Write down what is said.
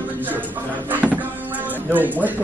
No, what the?